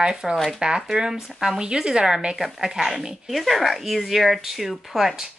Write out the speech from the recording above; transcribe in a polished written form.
For like bathrooms. We use these at our makeup academy. These are easier to put.